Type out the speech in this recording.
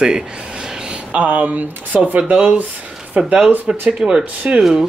See. So for those particular two,